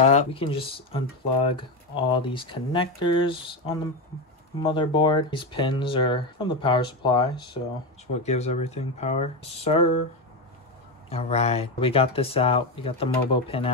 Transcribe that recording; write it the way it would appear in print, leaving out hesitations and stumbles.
We can just unplug all these connectors on the motherboard. These pins are from the power supply, so it's what gives everything power. Sir. All right, we got this out. We got the MoboPin